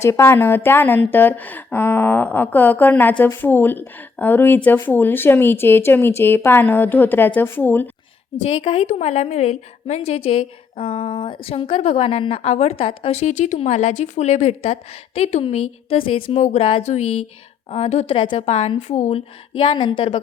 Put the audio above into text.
पानं, त्यानंतर कर्णाचं फूल, रुईचं फूल, शमीचे चमीचे पानं, धोत्र्याचं फूल, जे काही तुम्हाला मिळेल, म्हणजे जे शंकर भगवानांना आवडतात अशी जी तुम्हाला जी फुले भेटतात ते तुम्ही, तसेच मोगरा, जुई, धोत्र्याचं पान, फूल, यानंतर बघा.